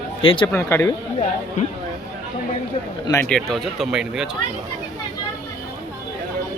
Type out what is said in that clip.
ఏం చెప్పినారు కాడివి? 98,000, 98గా చెప్తున్నారు.